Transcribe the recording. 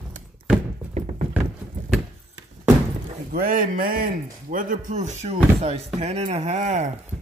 Gray men weatherproof shoes, size 10.5.